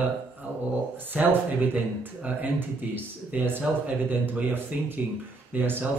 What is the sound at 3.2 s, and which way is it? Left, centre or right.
A man's voice, right.